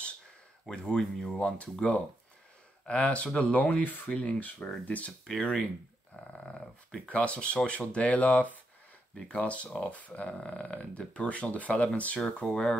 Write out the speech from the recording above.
With whom you want to go. So the lonely feelings were disappearing because of Social Delove, because of the personal development circle where